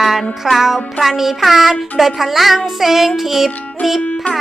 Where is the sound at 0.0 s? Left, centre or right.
Centre.